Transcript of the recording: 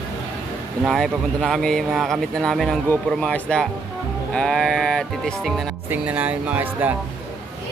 Ito na ay, papunta na kami, makakamit na namin ang GoPro mga isda. At titesting na namin mga isda.